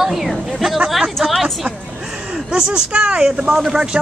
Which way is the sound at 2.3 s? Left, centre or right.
Centre.